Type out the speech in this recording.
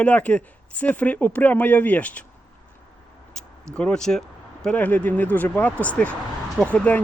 Поляки, цифры — упрямая вещь. Коротше, переглядів не дуже багато з тих походеньок.